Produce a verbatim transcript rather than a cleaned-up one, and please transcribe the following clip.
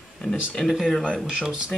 And this indicator light will show stand.